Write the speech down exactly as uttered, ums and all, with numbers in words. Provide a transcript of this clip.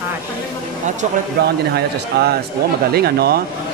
Ah, chocolate brown din highlights as us. Oh, magaling ano?